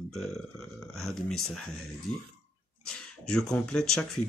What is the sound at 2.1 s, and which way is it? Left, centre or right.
Speech, left.